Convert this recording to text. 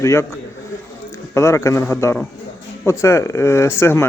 Як подарок Енергодару. Оце сегмент.